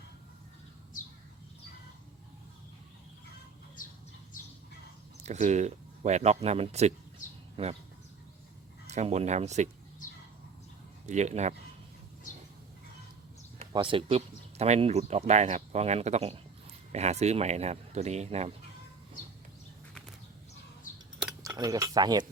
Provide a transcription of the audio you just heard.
ก็คือแหวนล็อกนะมันสึก นะครับ ข้างบนนะครับมันสึก เยอะนะครับ พอสึกปุ๊บทำให้มันหลุดออกได้นะครับ เพราะงั้นก็ต้อง ไปหาซื้อใหม่นะครับ ตัวนี้นะครับ อันนี้ก็สาเหตุ